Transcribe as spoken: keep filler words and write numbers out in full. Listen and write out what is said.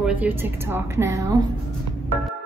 With your TikTok now.